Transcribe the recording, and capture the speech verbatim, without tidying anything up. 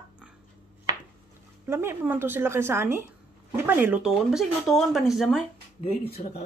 Lami pa man to sila kay sa ani. Di ba ni lutuon? Basig lutuon pa ni si Jamay. Di, di sila.